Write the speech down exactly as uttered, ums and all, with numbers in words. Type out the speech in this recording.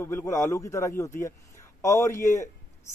बिल्कुल आलू की तरह की होती है और ये।